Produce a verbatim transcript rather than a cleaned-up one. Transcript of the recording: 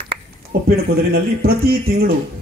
ಉಪ್ಪಿನ ಕುದುರಿನಲ್ಲಿ ಪ್ರತಿ ತಿಂಗಳು.